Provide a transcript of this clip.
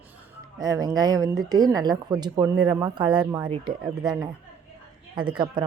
வெங்காயம் வந்துட்டு நல்லா கொஞ்சம் பொன்னிறமாக கலர் மாறிட்டு, அப்படி தானே? அதுக்கப்புறம்.